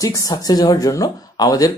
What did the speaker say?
Success হওয়ার জন্য আমাদের।